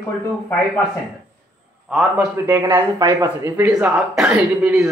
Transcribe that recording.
Equal to 5%. R must be taken as 5%. If it is